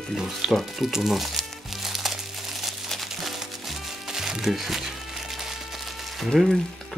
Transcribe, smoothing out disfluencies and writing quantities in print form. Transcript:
Плюс. Так, тут у нас 10 гривень.